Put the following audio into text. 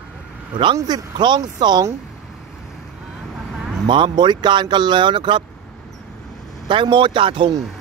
รังสิตคลอง2มาบริการกันแล้วนะครับ แตงโมจ่าธง